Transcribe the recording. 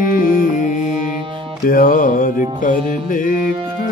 प्यार कर ले।